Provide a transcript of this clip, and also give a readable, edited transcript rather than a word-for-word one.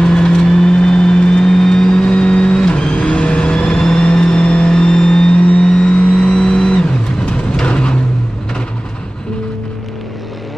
(no speech)